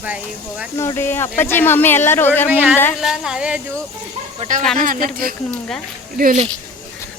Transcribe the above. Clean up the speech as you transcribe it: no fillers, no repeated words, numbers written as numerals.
ನೋಡಿ, ಅಪ್ಪಾಜಿ, ಮಮ್ಮಿ ಎಲ್ಲರೂ ಹೋಗ್ಯಾರ ಮುಂದೆ. ನಾವೇ ಅದು. ಕಾಣಿಸ್ತಿರ್ಬೇಕು ನಿಮ್ಗೆ.